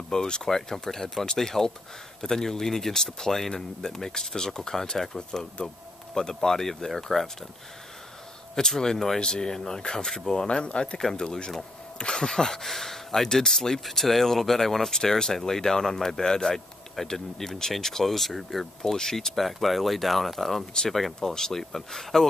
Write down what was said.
Bose QuietComfort headphones, they help, but then you lean against the plane and that makes physical contact with the body of the aircraft, and it's really noisy and uncomfortable, and I think I'm delusional. I did sleep today a little bit. I went upstairs and I lay down on my bed. I didn't even change clothes or pull the sheets back, but I lay down. I thought, oh, let's see if I can fall asleep, and I woke